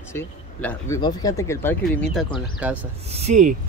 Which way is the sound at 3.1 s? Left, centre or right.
Centre.